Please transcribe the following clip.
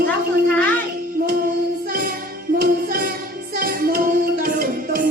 รอบสุดท้าย มุงแซะ มุงแซะ แซะมุงตะลุมตุ